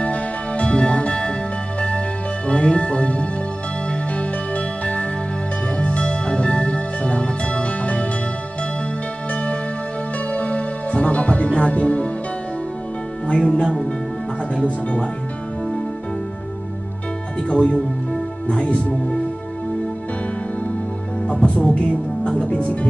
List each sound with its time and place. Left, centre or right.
0.0 s music: left
2.4 s music: left
9.3 s music: left
13.3 s music: centre
17.4 s music: left
21.3 s music: left